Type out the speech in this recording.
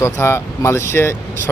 তথা মালয়েশিয়া।